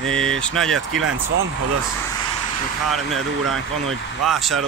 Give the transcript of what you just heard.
És 8:15 van, azaz még 3 óránk van, hogy vásárolunk.